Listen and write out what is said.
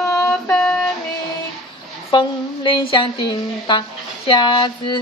分明，风铃响叮当，虾子。